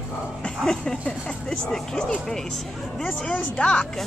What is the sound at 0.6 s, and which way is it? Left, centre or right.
Speech, centre.